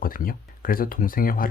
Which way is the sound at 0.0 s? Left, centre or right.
Left.